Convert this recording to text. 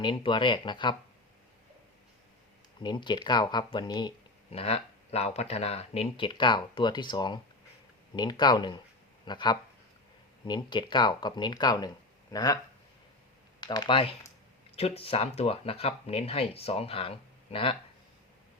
เน้นตัวแรกนะครับ เน้น 79 ครับวันนี้นะฮะลาวพัฒนาเน้น 79 ตัวที่ 2 เน้น 91 นะครับ เน้น 79 กับเน้น 91 นะฮะ ต่อไปชุด 3 ตัวนะครับ เน้นให้ 2 หางนะฮะ